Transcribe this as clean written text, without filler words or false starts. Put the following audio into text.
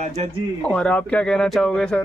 और आप क्या कहना चाहोगे सर?